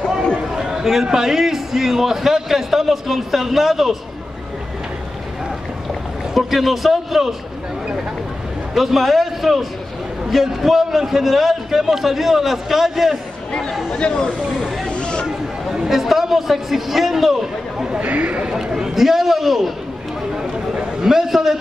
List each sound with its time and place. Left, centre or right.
0.6 s a man's voice: centre
6.3 s a man's voice: centre
8.7 s a man's voice: centre
13.9 s speech: left
14.9 s chatter: left
15.2 s chatter: centre
15.9 s a man's voice: centre
18.0 s speech: right
18.5 s a man's voice: centre
20.3 s a sound: centre